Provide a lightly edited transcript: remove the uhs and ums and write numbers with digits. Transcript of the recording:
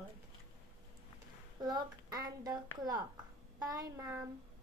Look at the clock. Bye, Mom.